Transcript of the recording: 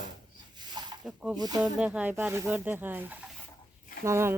কবুতর দেখায়, বাড়িঘর দেখায়, নানান।